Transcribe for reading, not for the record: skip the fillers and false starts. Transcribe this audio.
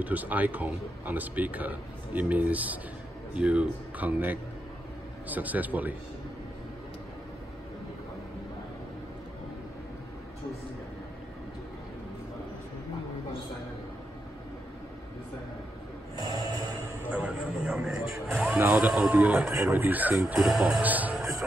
Bluetooth icon on the speaker, it means you connect successfully. Now the audio already synced to the box.